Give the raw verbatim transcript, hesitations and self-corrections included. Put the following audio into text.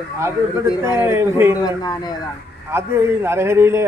അത് ഇവിടുത്തെ കൊണ്ടുവന്ന ആന ഏതാണ്? അത് ഈ നരഹരിയിലെ.